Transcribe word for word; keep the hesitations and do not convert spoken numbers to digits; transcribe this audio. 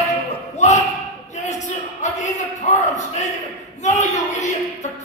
What? Yeah, I said, I'm in the car. I'm staying in the... No, you idiot! The